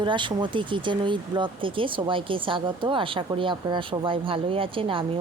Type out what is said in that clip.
Sumati kitchen with blog থেকে সবাইকে স্বাগত। আশা করি আপনারা সবাই ভালোই আছেন, আমিও।